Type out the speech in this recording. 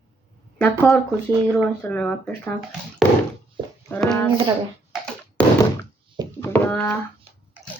Na korku i drugą stronę łapiesz tak. Raz, Nie zrobię. Dwa.